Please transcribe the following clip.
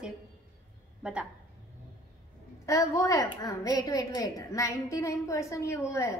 बता। वो है, wait wait wait, 99% ये वो है।